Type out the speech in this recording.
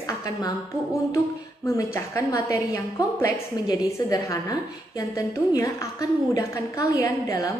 Akan mampu untuk memecahkan materi yang kompleks menjadi sederhana yang tentunya akan memudahkan kalian dalam